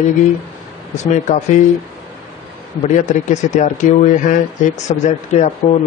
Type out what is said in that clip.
जाएगी। इसमें काफ़ी बढ़िया तरीके से तैयार किए हुए हैं। एक सब्जेक्ट के आपको।